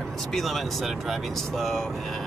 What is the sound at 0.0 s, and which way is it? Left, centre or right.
Speech, centre.